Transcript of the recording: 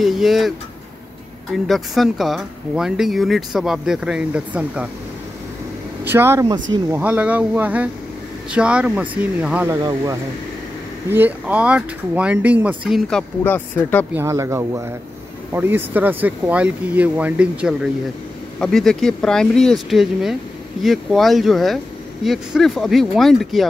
ये इंडक्शन का winding unit सब आप देख रहे हैं। इंडक्शन का 4 मशीन वहाँ लगा हुआ है, 4 मशीन यहाँ लगा हुआ है। ये 8 वाइंडिंग मशीन का पूरा सेटअप यहाँ लगा हुआ है और इस तरह से कॉइल की ये वाइंडिंग चल रही है। अभी देखिए प्राइमरी स्टेज में ये कॉइल जो है ये सिर्फ अभी वाइंड किया।